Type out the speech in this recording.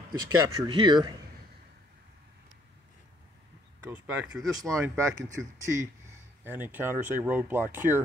Is captured here, goes back through this line, back into the T, and encounters a roadblock here.